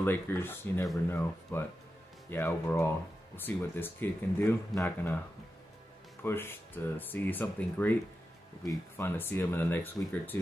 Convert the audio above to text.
Lakers, you never know. But yeah, overall, we'll see what this kid can do. Not gonna push to see something great. It'll be fun to see him in the next week or two.